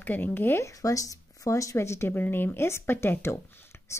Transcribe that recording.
करेंगे। First vegetable name is potato.